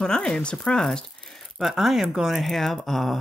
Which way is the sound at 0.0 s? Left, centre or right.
Centre.